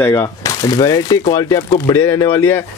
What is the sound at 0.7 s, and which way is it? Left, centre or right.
Speech, left.